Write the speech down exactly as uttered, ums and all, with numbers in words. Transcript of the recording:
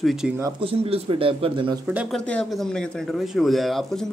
Switching, आपको simply उस पर टैप कर देना। उस पर टैप करते हैं आपके सामने कैसा इंटरफेस शुरू हो जाएगा। आपको सिंपली।